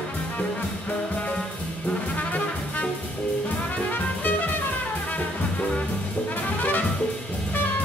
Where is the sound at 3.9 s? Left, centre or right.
Left.